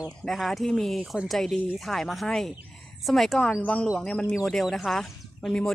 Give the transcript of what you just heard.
นะคะที่มีคนใจดีถ่ายมาให้ สมัยก่อนวังหลวงเนี่ยมันมีโมเดลนะคะ มันมีโม